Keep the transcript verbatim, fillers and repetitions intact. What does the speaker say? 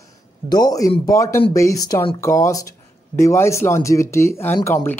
Though important based on cost, device longevity and complications.